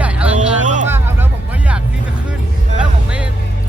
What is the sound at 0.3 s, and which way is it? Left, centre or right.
Vehicle, right.